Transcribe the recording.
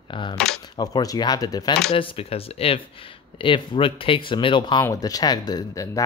Of course, you have to defend this because if rook takes the middle pawn with the check, then